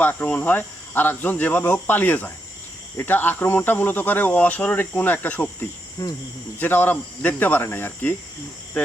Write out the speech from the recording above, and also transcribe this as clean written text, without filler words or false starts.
আক্রমণ হয় আর একজন যেভাবে হোক পালিয়ে যায়। এটা আক্রমণটা মূলত করে অশারীরিক কোনো একটা শক্তি, যেটা ওরা দেখতে পারে নাই আর কি।